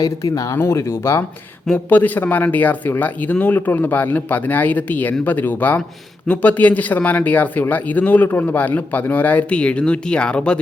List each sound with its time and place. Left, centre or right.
0.0 s speech: left
0.5 s speech: left
1.9 s a man's voice: left